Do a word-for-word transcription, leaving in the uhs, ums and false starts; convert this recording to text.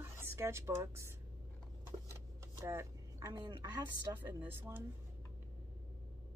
Sketchbooks that, I mean, I have stuff in this one.